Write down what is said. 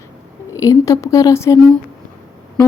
ఏం తప్పుగా రాశాను? నువ్వు?